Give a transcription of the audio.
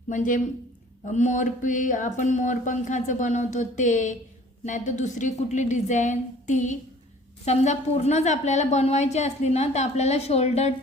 म्हणजे आपण मोरपंखाचं बनवतो ते, नाही तर दुसरी कुठली डिझाईन ती. समजा पूर्णच आपल्याला बनवायची असली ना, तर आपल्याला शोल्डर.